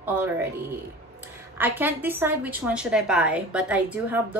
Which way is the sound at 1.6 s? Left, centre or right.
Centre.